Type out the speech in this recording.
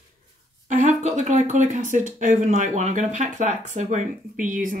I have got the glycolic acid overnight one. I'm going to pack that because I won't be using